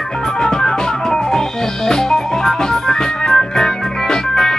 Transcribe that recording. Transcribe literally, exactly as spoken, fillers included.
(no speech)